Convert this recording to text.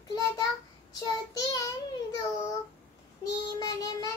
ಶುಕ್ಲದ ಚೌತಿಯಂದು ನೀ ಮನೆ.